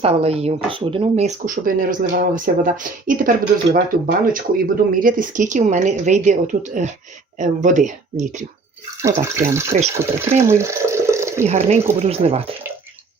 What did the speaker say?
Ставила її у посудину, миску, щоб не розливалася вода. І тепер буду зливати в баночку і буду міряти, скільки в мене вийде отут води літрів. Отак прямо кришку притримую і гарненько буду зливати.